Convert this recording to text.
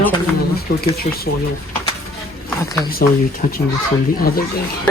Let's go get your soil. Okay. I saw you touching this one the other day.